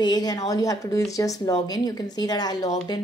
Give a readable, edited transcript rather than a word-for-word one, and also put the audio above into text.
Page, and all you have to do is just log in. You can see that I logged in.